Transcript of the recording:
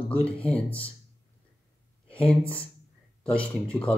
Good hints. Hints داشتیم توی.